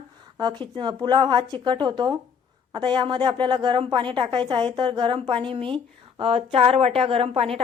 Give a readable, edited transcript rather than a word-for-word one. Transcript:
पुलाव हा चिकट होतो. आता यामध्ये आपल्याला गरम पाणी टाकायचं आहे. तर गरम पाणी मी 4 वाट्या गरम पाणी.